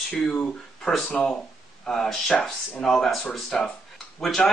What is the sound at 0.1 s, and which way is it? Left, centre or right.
Speech, left.